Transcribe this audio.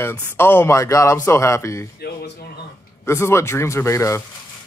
Oh my God, I'm so happy. Yo, what's going on? This is what dreams are made of.